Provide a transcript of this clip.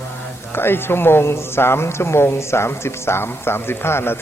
ก็ไอ้ชั่วโมง3 ชั่วโมง33 35 นา